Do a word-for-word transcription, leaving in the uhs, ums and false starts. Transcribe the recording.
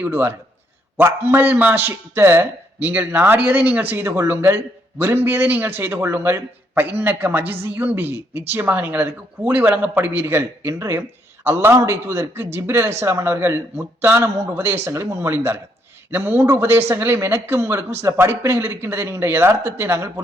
விடுவார்கள். வஅமல் மா ஷி'த, நீங்கள் நாடியதை நீங்கள் செய்து கொள்ளுங்கள், விரும்பியதை நீங்கள் செய்து கொள்ளுங்கள். ஃபஇன்னக மஜ்ஸியுன் பிஹி, நிச்சயமாக நீங்கள் அதுக்கு கூலி வழங்கப்படுவீர்கள் என்று அல்லாஹ்வுடைய தூதருக்கு ஜிப்ரீல் அலைஹிஸ்ஸலாம் அவர்கள் முத்தான மூன்று உபதேசங்களை முன்மொழிந்தார்கள். இந்த மூன்று உபதேசங்களையும் எனக்கும் உங்களுக்கும் சில படிப்பினைகள் இருக்கின்றது என்கின்ற யதார்த்தத்தை நாங்கள்.